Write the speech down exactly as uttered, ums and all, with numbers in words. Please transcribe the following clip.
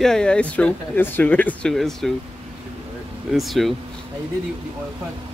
Yeah, yeah, it's true. It's true. It's true. It's true. It's true. And you did the, the oil pan.